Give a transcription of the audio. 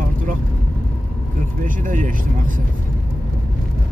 Duraq 45-i də keçdi məqsəd.